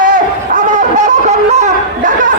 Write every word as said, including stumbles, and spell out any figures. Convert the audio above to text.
আমার বড় কন্যা ঢাকা।